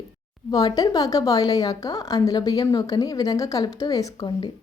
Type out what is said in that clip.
Water బాగా boil అయ్యాక అందులో బియ్యం నూకని ఈ విధంగా కలుపుతూ వేసుకోండి.